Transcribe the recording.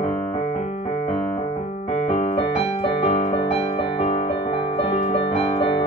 (no speech)